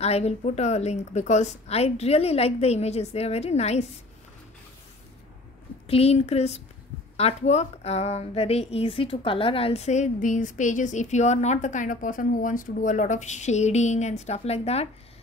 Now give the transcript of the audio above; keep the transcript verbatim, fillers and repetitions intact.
I will put a link because I really like the images. They are very nice, clean, crisp artwork, uh, very easy to color, I'll say. These pages, if you are not the kind of person who wants to do a lot of shading and stuff like that.